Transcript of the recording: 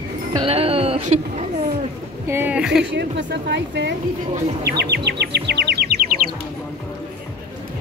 Hello. Hello. Yeah. Schön, Pfeife.